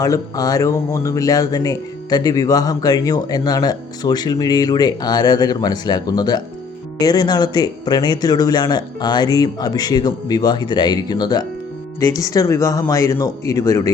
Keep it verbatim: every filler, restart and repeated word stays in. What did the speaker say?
ആളും ആരവമൊന്നുമില്ലാതെ തന്നെ തന്റെ വിവാഹം കഴിഞ്ഞു എന്നാണ് സോഷ്യൽ മീഡിയയിലൂടെ ആരാധകർ മനസ്സിലാക്കുന്നത്. ഏറെ നാളത്തെ പ്രണയത്തിലൊടുവിലാണ് ആര്യയും അഭിഷേകും വിവാഹിതരായിരിക്കുന്നത്. രജിസ്റ്റർ വിവാഹമായിരുന്നു ഇരുവരുടെയും.